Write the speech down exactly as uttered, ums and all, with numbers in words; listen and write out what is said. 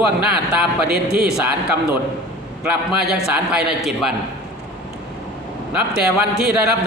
วงหน้าตามประเด็นที่ศาลกำหนด กลับมายังศาลภายในเจ็ดวัน นับแต่วันที่ได้รับ